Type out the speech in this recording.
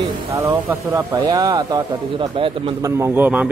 Kalau ke Surabaya atau ada di Surabaya, teman-teman monggo mampir.